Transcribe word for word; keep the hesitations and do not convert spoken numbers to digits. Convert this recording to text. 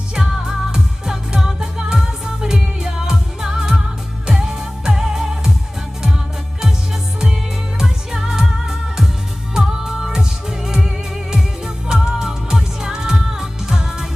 Я така, така замріяна тепер, така, така щаслива я, поруч ти, любов моя.